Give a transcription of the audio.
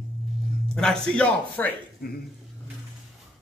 And I see y'all afraid.